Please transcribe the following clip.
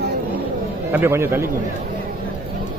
தம்பி கொஞ்சம் தள்ளிக்கிங்க.